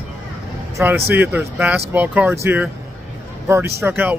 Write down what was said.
Trying to see if there's basketball cards here. I've already struck out